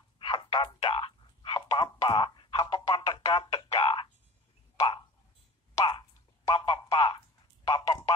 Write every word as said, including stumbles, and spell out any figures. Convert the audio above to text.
Hadada, hababa, hababadagadaga. Ba, ba, ba, ba, ba, ba, ba, ba.